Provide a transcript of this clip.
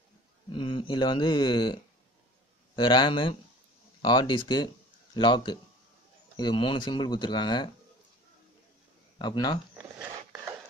இதில் வந்து RAM, heart disc, lock, இது மூணு சிம்பிள் கொடுத்துருக்காங்க. அப்படின்னா.